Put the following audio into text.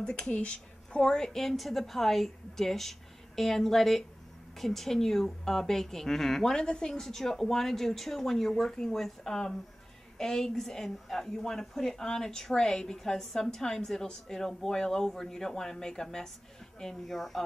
The quiche, pour it into the pie dish, and let it continue baking. One of the things that you want to do too when you're working with eggs, and you want to put it on a tray, because sometimes it'll boil over and you don't want to make a mess in your